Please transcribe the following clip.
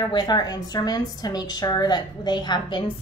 With our instruments to make sure that they have been